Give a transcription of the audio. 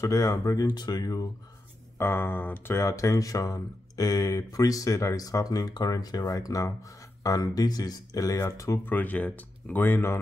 Today I'm bringing to you to your attention a presale that is happening currently right now, and this is a Layer2 project going on